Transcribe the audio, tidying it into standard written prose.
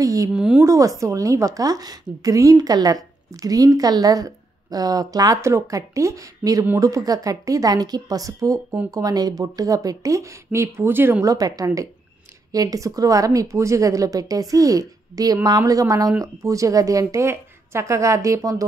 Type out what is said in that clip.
ఈ మూడు వస్తువుల్ని ఒక గ్రీన్ కలర్ క్లాత్లో కట్టి మీరు ముడుపుగా కట్టి దానికి పసుపు కుంకుమ అనేది బొట్టుగా పెట్టి మీ పూజ రూమ్లో పెట్టండి. ఏంటి, శుక్రవారం మీ పూజ గదిలో పెట్టేసి మామూలుగా మనం పూజ గది అంటే చక్కగా దీపం.